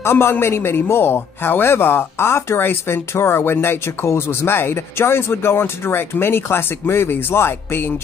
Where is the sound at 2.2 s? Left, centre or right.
Left.